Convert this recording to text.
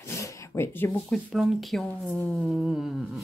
Oui, j'ai beaucoup de plantes qui ont...